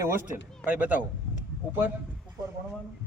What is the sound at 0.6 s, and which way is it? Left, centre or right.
Speech, centre.